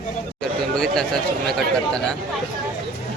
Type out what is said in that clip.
तर तुम्ही बघितलं असाल सुरमई कट करताना.